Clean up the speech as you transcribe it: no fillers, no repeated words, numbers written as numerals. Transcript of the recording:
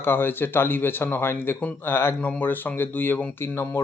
হয়েছে, টালি বেছানো হয়নি। দেখুন 1 নম্বরের সঙ্গে 2 এবং 3 নম্বর।